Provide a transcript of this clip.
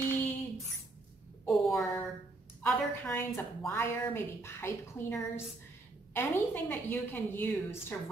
Beads or other kinds of wire, maybe pipe cleaners, anything that you can use to